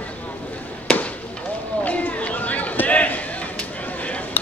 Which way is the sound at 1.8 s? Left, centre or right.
Left.